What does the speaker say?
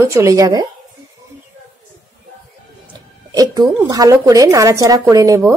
চলে যাবে। একটু ভালো করে নাড়াচাড়া করে নেব।